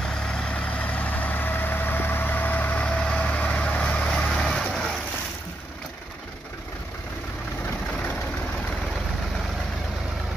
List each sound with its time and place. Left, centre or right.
0.1 s vehicle: centre